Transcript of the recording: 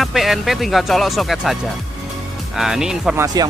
PNP tinggal colok soket saja. Nah, ini informasi yang